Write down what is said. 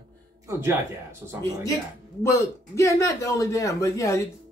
Oh, Jackass or something like that. Well, yeah, not the only them, but yeah.